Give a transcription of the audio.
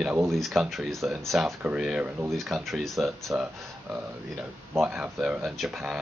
All these countries that in South Korea and all these countries that might have their, and Japan.